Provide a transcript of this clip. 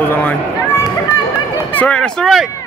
On line. It's all right, that's all right.